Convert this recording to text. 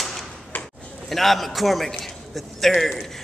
And I'm McCormick the third.